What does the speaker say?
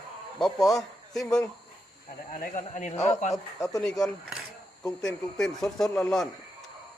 บ่ปอซิมเบิ่ง อันไหนก่อน อันนี้ เอา ก่อน เอาตัวนี้ก่อน กุ้งเต้น กุ้งเต้น สดๆ ร้อนๆ